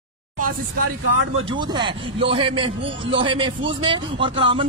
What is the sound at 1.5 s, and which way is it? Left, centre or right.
A man's voice, centre.